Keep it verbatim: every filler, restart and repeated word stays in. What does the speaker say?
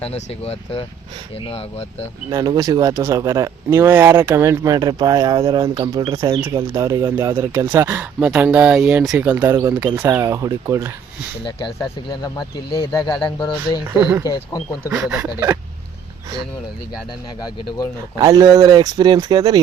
ಸಿಗುವತ್ತು, ಏನೂ ಆಗುವತ್ತು. ನನಗೂ ಸಿಗುವತ್ತು ಸಾವ್ಕಾರ. ನೀವು ಯಾರ ಕಮೆಂಟ್ ಮಾಡ್ರಿಪ್ಪ, ಯಾವ್ದಾರ ಒಂದು ಕಂಪ್ಯೂಟರ್ ಸೈನ್ಸ್ ಕಲ್ತವ್ರಿಗೆ ಒಂದು ಯಾವ್ದಾರ ಕೆಲಸ, ಮತ್ತು ಹಂಗೆ ಏನ್ ಸಿ ಕಲ್ತವ್ರಿಗೆ ಒಂದು ಕೆಲಸ ಹುಡುಕಿ ಕೊಡ್ರಿ. ಇಲ್ಲ, ಕೆಲಸ ಸಿಗ್ಲಿ ಅಂದ್ರೆ ಮತ್ತೆ ಇಲ್ಲೇ ಇದ ಗಾರ್ಡನ್ ಬರೋದು, ಹಿಂಗೆ ಕೆಸ್ಕೊಂಡು ಕುಂತು ಬಿಡೋದು ಆ ಕಡೆ. ಏನು ಮಾಡೋದು, ಈ ಗಾರ್ಡನ್ಯಾಗ ಗಿಡಗಳು ನೋಡ್ಕೊಂಡು. ಅಲ್ಲಿ ಹೋದ್ರೆ ಎಕ್ಸ್ಪೀರಿಯನ್ಸ್ ಕೇಳಿದ್ರೆ.